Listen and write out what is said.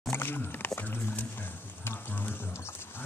It or not, every man fancy hot parmesan.